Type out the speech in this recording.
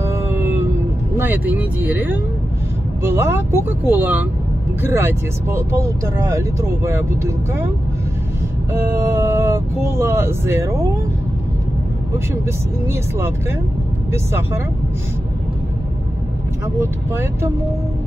На этой неделе была Кока-Кола гратис, полуторалитровая бутылка, Кола Зеро, в общем, не сладкая, без сахара. А вот поэтому.